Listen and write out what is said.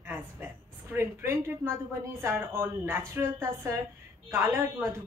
As well. Screen printed Madhubanis are on natural tasar, colored.